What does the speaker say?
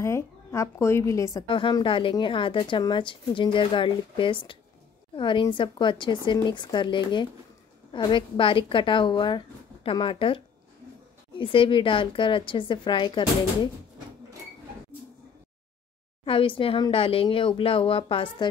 है, आप कोई भी ले सकते हैं। अब हम डालेंगे आधा चम्मच ginger garlic paste और इन सबको अच्छे से मिक्स कर लेंगे। अब एक बारीक कटा हुआ टमाटर, इसे भी डालकर अच्छे से फ्राई कर लेंगे। अब इसमें हम डालेंगे उबला हुआ पास्ता।